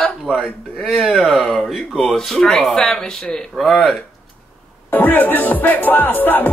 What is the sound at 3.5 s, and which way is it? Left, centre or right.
Speech, centre.